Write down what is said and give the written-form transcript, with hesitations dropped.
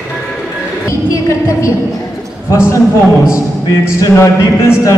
ಪ್ರೀತಿಯ ಕರ್ತವ್ಯ. First and foremost, we extend our deepest